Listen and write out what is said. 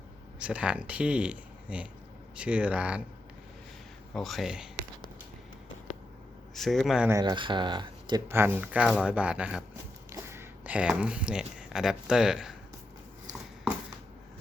สถานที่นี่ชื่อร้าน โอเค ซื้อมาในราคา 7,900 บาทนะครับ แถมเนี่ยอะแดปเตอร์